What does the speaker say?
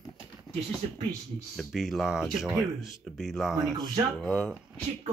This is a business. The Beeline joints. The Beeline. Money goes up, shit goes.